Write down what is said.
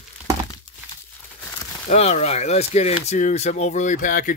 All right, let's get into some overly packaged.